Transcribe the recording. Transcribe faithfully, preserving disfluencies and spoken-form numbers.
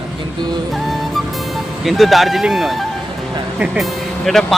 কিন্তু কিন্তু দার্জিলিং নয় এটা।